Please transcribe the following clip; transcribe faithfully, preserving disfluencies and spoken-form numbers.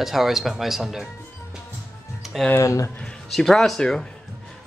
That's how I spent my Sunday. And si Prasu.